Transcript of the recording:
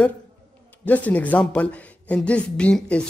Just an example, and this beam is